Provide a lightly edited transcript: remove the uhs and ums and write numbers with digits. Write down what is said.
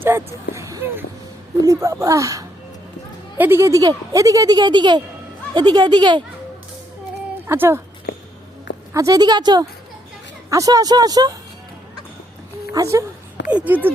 আচ্ছা, উলি বাবা, এদিকে এদিকে এদিকে এদিকে এদিকে এদিকে এদিকে, আছো আচ্ছা, এদিকে আছো, আসো আসো আসো আসো। এই জুতো।